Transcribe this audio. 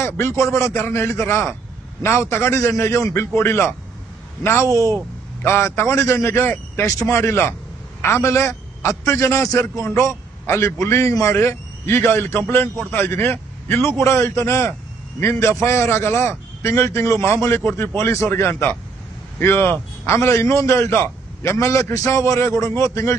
Bill ಕೊಡ್ಬೇಡ ಅಂತ ಯಾರನ್ನ ಹೇಳಿದಾರ? ನಾವು ತಗೊಂಡಿದ್ದ ಎಣ್ಣೆಗೆ ಒಂದು ಬಿಲ್ ಕೊಡಿಲ್ಲ, ನಾವು ತಗೊಂಡಿದ್ದ ಎಣ್ಣೆಗೆ ಟೆಸ್ಟ್ ಮಾಡಿಲ್ಲ. ಆಮೇಲೆ 10 ಜನ ಸೇರ್ಕೊಂಡು ಅಲ್ಲಿ ಬುಲ್ಲಿಯಿಂಗ್ ಮಾಡಿ ಈಗ ಇಲ್ಲಿ ಕಂಪ್ಲೇಂಟ್ ಕೊಡ್ತಾ ಇದ್ದೀನಿ. ಇಲ್ಲೂ ಕೂಡ ಹೇಳ್ತಾನೆ, ನಿಂದ FIR ಆಗಲ್ಲ, ತಿಂಗಳು ತಿಂಗಳು ಮಾಮೂಲಿ ಕೊಡ್ತೀವಿ ಪೊಲೀಸವ್ರಿಗೆ ಅಂತ. ಆಮೇಲೆ ಇನ್ನೊಂದು ಹೇಳ್ದ, MLA Krishna ಬೈರೇಗೌಡಂಗು ತಿಂಗಳು.